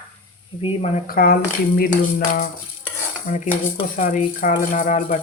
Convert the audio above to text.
ఇవి మన కాళ్ళు తిమ్మిర్లున్నా, మనకి ఒక్కొక్కసారి కాళ్ళ నరాలు.